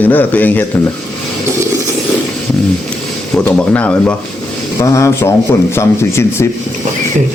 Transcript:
เด้อ ตัวเองเฮ็ดนั่นน่ะ บ่ต้องบักนาวแม่นบ่ ป้า สองคนซ้ำสิกิน 10